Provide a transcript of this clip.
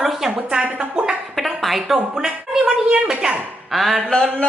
แล้วเหี่ยงป้อจายไปตังปุ้นนะ ไปตังป๋ายโต้งปุ้นนะ นี่วันเฮียนบ่ใจ้ เลินเล